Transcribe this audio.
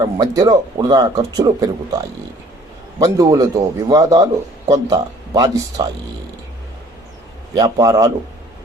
మధ్యలో వృధా ఖర్చులు పెరుగుతాయి. బంధువులతో వివాదాలు కొంత బాధిస్తాయి. వ్యాపారాలు.